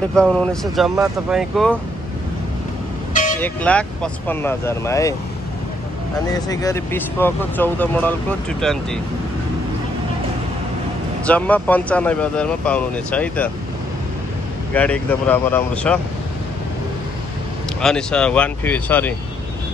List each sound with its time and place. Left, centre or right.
0.1 s speech: centre
3.1 s vehicle: left
3.3 s speech: centre
6.5 s speech: centre
11.2 s speech: centre
14.7 s speech: centre
17.8 s speech: centre